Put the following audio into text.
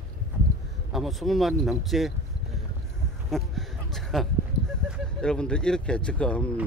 아마 20마리 넘지. 자, 여러분들 이렇게 지금.